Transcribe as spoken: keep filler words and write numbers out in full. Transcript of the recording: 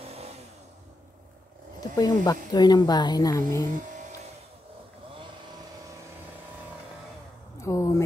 Ito po yung back door ng bahay namin. Oh, may